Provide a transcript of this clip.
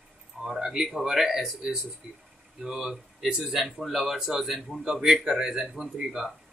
और अगली खबर है एसुस की, जो Asus Zenfone lovers और ज़ेनफोन का वेट कर रहे हैं, ज़ेनफोन 3 का।